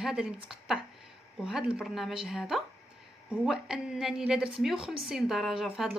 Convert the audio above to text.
هذا اللي متقطع وهذا البرنامج هذا هو انني الا درت 150 درجه في هذا.